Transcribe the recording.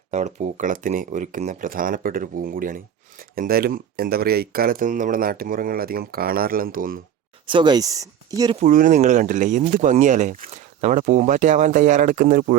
നമ്മുടെ പൂക്കളത്തിന് ഒരുക്കുന്ന പ്രധാനപ്പെട്ട ഒരു പൂവും കൂടിയാണ്. എന്തായാലും എന്താ പറയുക, ഇക്കാലത്തൊന്നും നമ്മുടെ നാട്ടിൻപുറങ്ങളിൽ അധികം കാണാറില്ലെന്ന് തോന്നുന്നു. സോ ഗൈസ്, ഈ ഒരു പുഴുവിനെ നിങ്ങൾ കണ്ടില്ലേ, എന്ത് ഭംഗിയാലേ. നമ്മുടെ പൂമ്പാറ്റയാവാൻ തയ്യാറെടുക്കുന്ന ഒരു പുഴു.